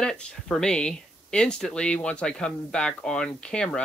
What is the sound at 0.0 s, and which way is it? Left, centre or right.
Speech, centre.